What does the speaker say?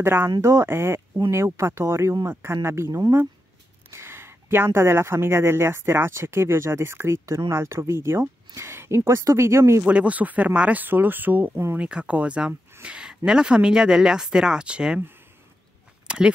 Inquadrando è un Eupatorium cannabinum, pianta della famiglia delle Asteracee che vi ho già descritto in un altro video. In questo video mi volevo soffermare solo su un'unica cosa. Nella famiglia delle Asteracee le